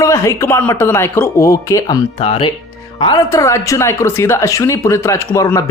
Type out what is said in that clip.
High command ಮಟ್ಟದ ನಾಯಕರು okay ಅಂತಾರೆ. ಆನಂತರ ರಾಜ್ಯ ನಾಯಕರು ಸೀದಾ ಅಶ್ವಿನಿ ಪುನೀತ್ ರಾಜ್ಕುಮಾರ್ ಅವರನ್ನ.